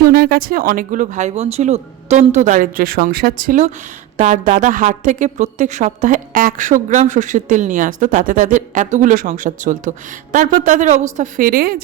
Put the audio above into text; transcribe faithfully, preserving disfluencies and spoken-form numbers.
ওনার কাছে অনেকগুলো ভাই বোন ছিল, অত্যন্ত দারিদ্র্যের সংসার ছিল। তার দাদা হাট থেকে প্রত্যেক সপ্তাহে একশো গ্রাম সর্ষের তেল নিয়ে আসতো, তাতে তাদের এতগুলো সংসার চলতো। তারপর তাদের অবস্থা ফেরে।